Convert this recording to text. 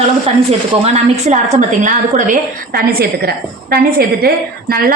அளவுக்கு தண்ணி சேர்த்துக்கோங்க. நான் மிக்சியில் அரைச்சேன் பார்த்தீங்களா, அது கூடவே தண்ணி சேர்த்துக்கிறேன். தண்ணி சேர்த்துட்டு நல்லா